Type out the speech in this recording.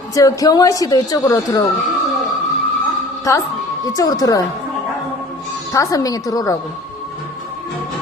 저 경화 씨도 이쪽으로 들어오고. 다 이쪽으로 들어요. 5명이 들어오라고.